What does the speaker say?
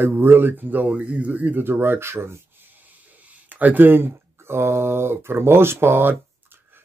I really can go in either direction. I think, for the most part,